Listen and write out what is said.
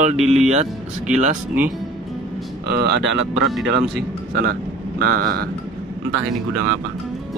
Dilihat sekilas nih, ada alat berat di dalam sih sana. Nah, entah ini gudang apa.